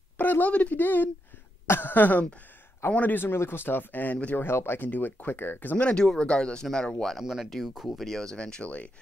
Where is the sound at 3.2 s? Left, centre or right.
Left.